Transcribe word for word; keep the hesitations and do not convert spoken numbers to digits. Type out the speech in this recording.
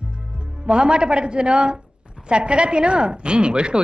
మొహమాట పడకు జూనో, చక్కగా తిను. వైష్ణవ్.